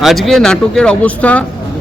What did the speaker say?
আজকে নাটকের অবস্থা।